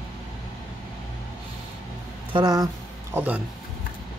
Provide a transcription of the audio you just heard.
Ta-da! All done.